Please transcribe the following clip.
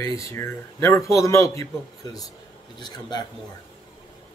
Base here. Never pull them out, people, because they just come back more.